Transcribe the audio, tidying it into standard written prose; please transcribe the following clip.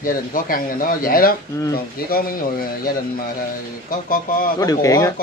Gia đình khó khăn thì nó dễ lắm. Còn chỉ có mấy người gia đình mà có điều kiện á.